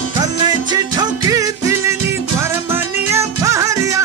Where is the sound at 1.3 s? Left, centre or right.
Centre.